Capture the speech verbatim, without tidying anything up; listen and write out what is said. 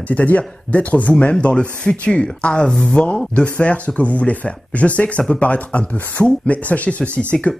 C'est-à-dire d'être vous-même dans le futur avant de faire ce que vous voulez faire. Je sais que ça peut paraître un peu fou, mais sachez ceci, c'est que